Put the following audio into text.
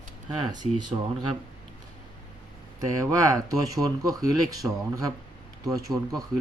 5 4 2 นะครับ แต่ว่าตัวชนก็คือเลข 2 นะครับ ตัวชนก็คือ